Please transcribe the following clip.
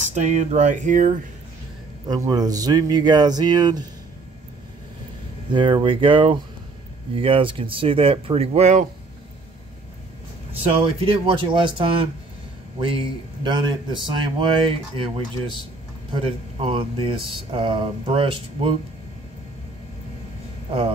Stand right here. I'm going to zoom you guys in. There we go. You guys can see that pretty well. So if you didn't watch it last time, we done it the same way, and we just put it on this brushed whoop.